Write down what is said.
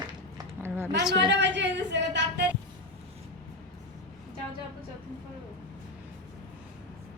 আর ভাবি ছিল। 9টা বাজে গেছে, তাড়াতাড়ি যাও যাও আপু, যাও, তুমি পরে।